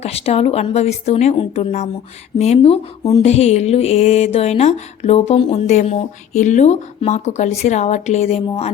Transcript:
కష్టాలు అనుభవిస్తూనే ఉంటున్నాము. మేము ఉండే ఇల్లు ఏదైనా లోపం ఉందేమో, ఇల్లు మాకు కలిసి రావట్లేదేమో.